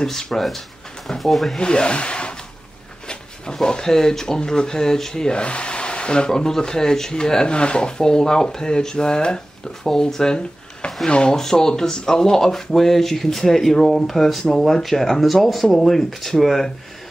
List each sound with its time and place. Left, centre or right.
0.0 s speech: centre
1.6 s a sound: left
3.6 s speech: centre